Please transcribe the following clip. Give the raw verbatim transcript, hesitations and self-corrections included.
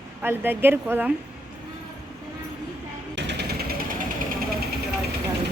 వాళ్ళ దగ్గరికి పోదాం.